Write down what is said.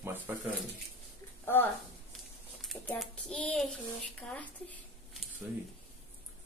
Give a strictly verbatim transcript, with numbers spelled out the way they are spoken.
Mostra pra câmera. Ó, aqui as minhas cartas. Isso aí.